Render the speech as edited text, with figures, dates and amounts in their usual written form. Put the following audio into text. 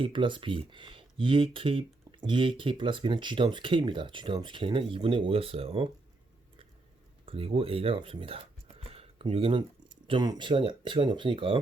플러스 b, 2ak 플러스 b는 g도함수 k입니다. g도함수 k는 2분의 5였어요. 그리고 a가 남습니다. 그럼 여기는 좀 시간이 없으니까.